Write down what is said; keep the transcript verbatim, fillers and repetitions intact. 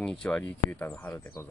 こんにちは、琉球歌の春でございます。